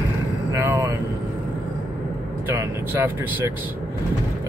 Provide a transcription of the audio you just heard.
Now I'm done. It's after 6.